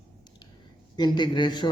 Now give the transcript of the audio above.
Integration.